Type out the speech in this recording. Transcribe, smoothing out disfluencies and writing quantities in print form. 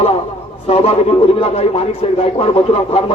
सहभागी उर्मिलाताई माणिक शेठ गायकवाड, मथुरा फार्म.